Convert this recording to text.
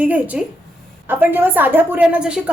घ्यायची. आपण जेव्हा साध्या पुऱ्यांना जशी